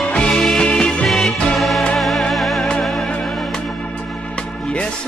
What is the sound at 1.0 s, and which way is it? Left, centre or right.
Music, centre.